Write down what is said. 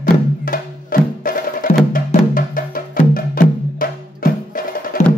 (no speech)